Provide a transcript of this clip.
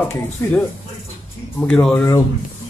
Can you see that? I'm gonna get all of them.